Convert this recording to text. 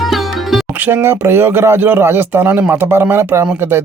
ముఖ్యంగా ప్రయాగరాజ్లో రాజస్థానాన్ని మతపరమైన ప్రాముఖ్యత.